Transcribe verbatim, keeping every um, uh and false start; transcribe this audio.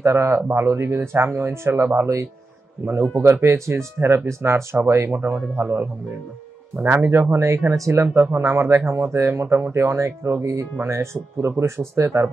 তারা ভালো রিভিউ দিচ্ছে, আমিও ইনশাল্লাহ ভালোই মানে উপকার পেয়েছি। থেরাপিস্ট, নার্স সবাই মোটামুটি ভালো আলহামদুলিল্লাহ। মানে আমি যখন এইখানে ছিলাম তখন আমার দেখা মতে মোটামুটি অনেক রোগী মানে পুরোপুরি সুস্থ হয়ে তারপর।